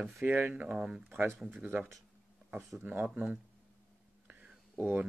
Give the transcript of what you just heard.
Empfehlen. Preispunkt, wie gesagt, absolut in Ordnung. Und